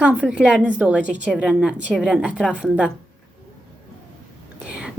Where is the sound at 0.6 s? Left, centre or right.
Right.